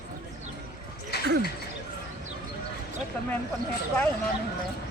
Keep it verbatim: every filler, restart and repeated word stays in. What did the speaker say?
เอ้ยแต่แม่นคนเฮ็ดไว้นะนี่แหม